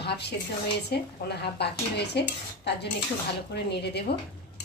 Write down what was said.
Half সেদ্ধ হয়েছে, এখন হাফ বাকি রয়েছে, তার জন্য একটু ভালো করে নেড়ে দেবো।